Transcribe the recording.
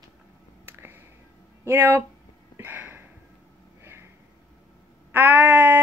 You know, I